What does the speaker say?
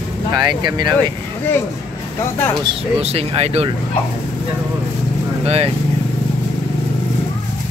Kain kami na we. Busing Idol. Hey.